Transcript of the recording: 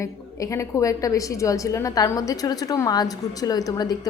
এখানে খুব একটা বেশি জল ছিল না, তার মধ্যে ছোটো ছোটো মাছ ঘুরছিল, ওই তোমরা দেখতে।